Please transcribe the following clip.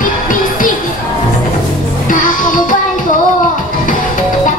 Mga kababayan ko.